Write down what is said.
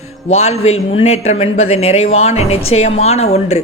வாழ்வில் முன்னேற்றம் என்பது நிறைவான நிச்சயமான ஒன்று.